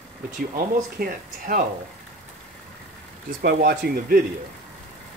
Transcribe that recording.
But you almost can't tell just by watching the video.